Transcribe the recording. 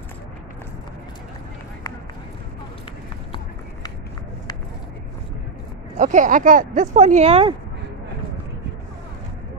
Okay, I got this one here.